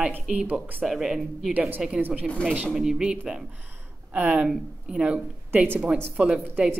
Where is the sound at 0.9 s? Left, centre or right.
Centre.